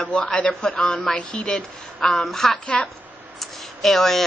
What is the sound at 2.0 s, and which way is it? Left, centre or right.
Speech, centre.